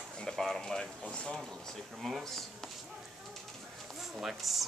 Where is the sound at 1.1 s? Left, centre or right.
Centre.